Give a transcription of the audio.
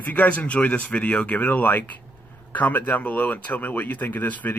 If you guys enjoyed this video, give it a like, comment down below and tell me what you think of this video.